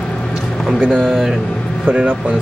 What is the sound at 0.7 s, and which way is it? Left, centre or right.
Speech, centre.